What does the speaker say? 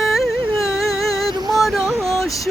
Maraş'ım.